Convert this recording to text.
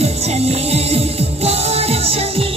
千年，我的生命。